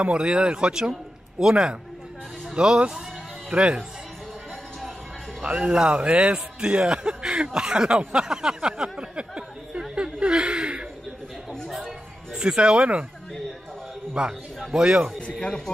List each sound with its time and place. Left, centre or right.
0.0 s a man's voice: right
5.4 s a man's voice: right
8.1 s a sound: centre
10.2 s chuckle: right
12.4 s a man's voice: right
14.2 s a man's voice: centre
15.4 s speech: centre